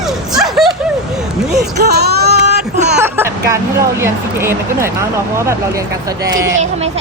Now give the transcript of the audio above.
นี่ค่ะผ่านแบบการที่เราเรียน CPA มันก็เหนื่อยมากเนาะเพราะว่าแบบเราเรียนการแสดง CPA ทำไมใส่